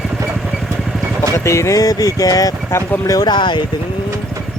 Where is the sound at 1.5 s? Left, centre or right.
Left.